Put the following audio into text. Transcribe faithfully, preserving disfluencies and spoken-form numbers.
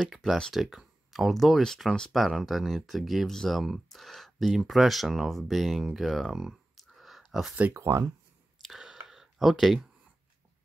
Thick plastic, although it's transparent and it gives um, the impression of being um, a thick one. Okay.